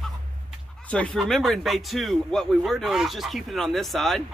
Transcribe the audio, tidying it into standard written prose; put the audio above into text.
So if you remember in bay 2, what we were doing is just keeping it on this side.